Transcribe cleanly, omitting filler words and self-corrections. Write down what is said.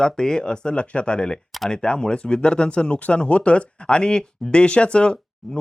जाते असं लक्षात आलेलं आहे. आणि त्यामुळेच विद्यार्थ्यांचं नुकसान होतंच आणि देशाचं.